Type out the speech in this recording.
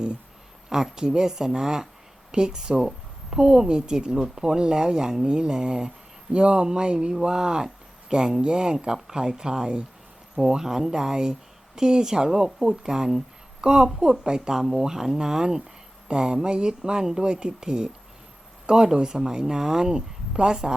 อัคคิเวสนะ ภิกษุผู้มีจิตหลุดพ้นแล้วอย่างนี้แล ย่อมไม่วิวาทแก่งแย่งกับใครๆ โวหารใดที่ชาวโลกพูดกัน ก็พูดไปตามโวหารนั้น แต่ไม่ยึดมั่นด้วยทิฏฐิ ก็โดยสมัยนั้น พระสา